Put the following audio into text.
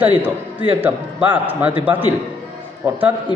বিতাড়িত, তুই একটা বাদ, মানে তুই বাতিল। অর্থাৎ।